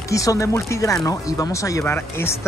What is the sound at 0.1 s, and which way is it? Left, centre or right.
Speech, centre.